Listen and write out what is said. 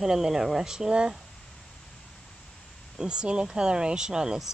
Could have been a Russula. You see the coloration on this